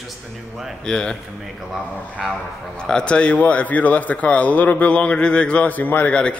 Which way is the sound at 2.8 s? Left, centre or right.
Centre.